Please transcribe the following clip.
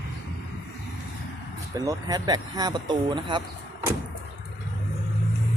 เป็นรถแฮชแบ็ก5ประตูนะครับ